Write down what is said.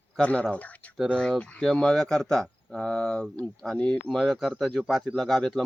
करणार आहोत. तर त्या मव्याकरता आणि मव्याकरता जो पातीतला गाभ्यातला.